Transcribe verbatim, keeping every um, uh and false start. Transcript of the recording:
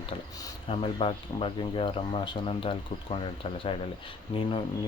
ಆಮೇಲೆ ಬಾಕಿ ಭಾಗ್ಯಂಗೆ ಅವರಮ್ಮ ಸುನಂದ ಅಲ್ಲಿ ಕೂತ್ಕೊಂಡಿರ್ತಾಳೆ ಸೈಡಲ್ಲಿ. ನೀನು.